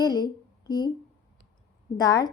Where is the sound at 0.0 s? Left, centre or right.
Centre.